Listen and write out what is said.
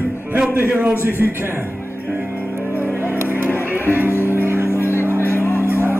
Help the heroes if you can.